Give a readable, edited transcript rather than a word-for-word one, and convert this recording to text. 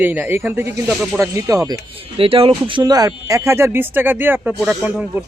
দেই না, এখান থেকে কিন্তু আপনার প্রোডাক্ট নিতে হবে। তো এটা হলো খুব সুন্দর। আর 1020 টাকা দিয়ে আপনার প্রোডাক্ট কনফার্ম।